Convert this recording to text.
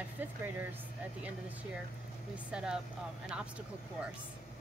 My fifth graders at the end of this year, we set up an obstacle course.